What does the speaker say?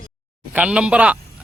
Kannambra.